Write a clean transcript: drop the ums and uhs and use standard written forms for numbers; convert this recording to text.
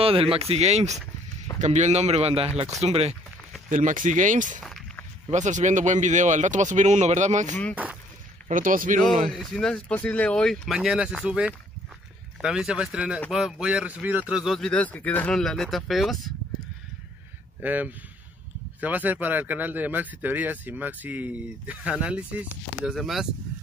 Del Maxi Games. Cambió el nombre, banda, la costumbre del Maxi Games. Va a estar subiendo buen video. Al rato va a subir uno, ¿verdad, Max? Al rato va a subir uno. Si no es posible hoy, mañana se sube. También se va a estrenar. Voy a resubir otros dos videos que quedaron la neta feos. Se va a hacer para el canal de Maxi Teorías y Maxi Análisis. Y los demás.